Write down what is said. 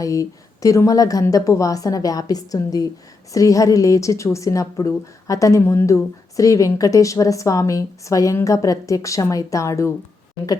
తిరుమల గంధపు వాసన వ్యాపిస్తుంది. శ్రీహరి లేచి చూసినప్పుడు అతని ముందు శ్రీ వెంకటేశ్వర స్వామి స్వయంగా ప్రత్యక్షమైతాడు.